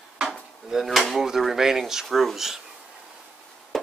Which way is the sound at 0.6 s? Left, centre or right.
Centre.